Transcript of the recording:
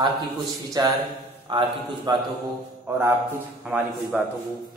आपकी कुछ विचार, आपकी कुछ बातों को और आप कुछ हमारी कुछ बातों को।